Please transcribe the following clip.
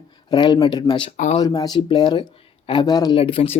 Real Madrid match. ആ ഒരു മാച്ചിൽ പ്ലെയർ അവെയർ അല്ല ഡിഫെൻസീവ്.